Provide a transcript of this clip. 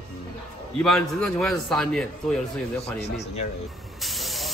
一般正常情况下是3年左右的时间再换年龄。